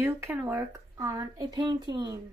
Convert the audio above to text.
You can work on a painting.